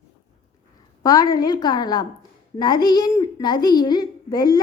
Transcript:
பாடலில் காணலாம். நதியில் வெள்ள.